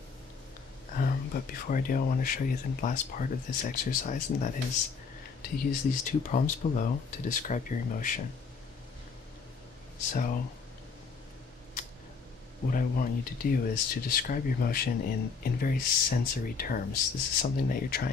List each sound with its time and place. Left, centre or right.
0.8 s speech: left
9.9 s speech: left
12.7 s speech: left